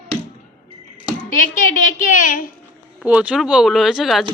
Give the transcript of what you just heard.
ডেকে ডেকে। প্রচুর বউল হয়েছে গাছ।